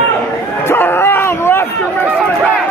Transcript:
Turn around, ref, you're missing.